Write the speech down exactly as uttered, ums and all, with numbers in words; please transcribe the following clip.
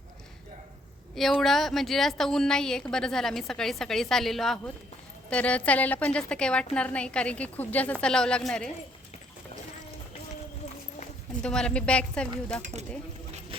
एवढं म्हणजे जास्त ऊन नाही आहे. बरं झालं आम्ही सकाळी सकाळीच आलेलो आहोत, तर चालायला पण जास्त काही वाटणार नाही, कारण की खूप जास्त चालावं लागणार आहे. आणि तुम्हाला मी बॅकचा व्ह्यू दाखवते.